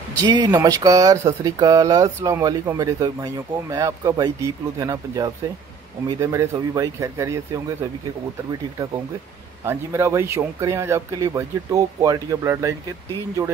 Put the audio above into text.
जी नमस्कार, सत श्री अकाल, अस्सलाम वालेकुम मेरे सभी भाइयों को। मैं आपका भाई दीप लुधियाना पंजाब से। उम्मीद है मेरे सभी भाई खैर खैरियत से होंगे, सभी के कबूतर भी ठीक ठाक होंगे। हाँ जी मेरा भाई शौक करें आज आपके लिए भाई जी टॉप क्वालिटी के ब्लड लाइन के 3 जोड़े।